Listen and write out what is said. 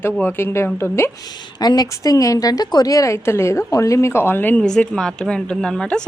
Working day ఉంటుంది. And next thing ఏంటంటే courier అయితే లేదు, ఓన్లీ మీకు ఆన్లైన్ విజిట్ మాత్రమే ఉంటుందన్నమాట.